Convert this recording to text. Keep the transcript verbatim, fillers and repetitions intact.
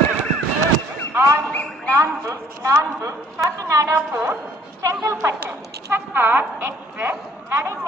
ஏழு ஆறு நான்கு நான்கு காக்கிநாடா போர்ட் செங்கல்பட்டு சர்க்கார் எக்ஸ்பிரஸ்.